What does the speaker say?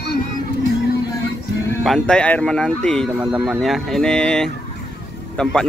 Pantai Air Menanti teman-teman ya. Ini tempatnya.